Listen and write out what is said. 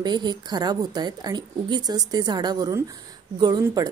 हे खराब होत आहेत आणि उगीचच ते झाडावरून गळून पडत.